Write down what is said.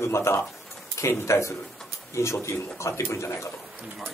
また県に対する印象というのも変わってくるんじゃないかと。